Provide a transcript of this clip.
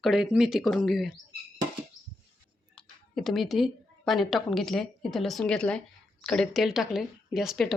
कढईत मेथी करून घेऊया. इथं मेथी पाण्यात टाकून घेतले. इथं लसूण घेतला आहे, कढईत तेल टाकले, गॅस पेटव.